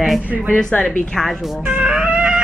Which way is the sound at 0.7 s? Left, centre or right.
Left.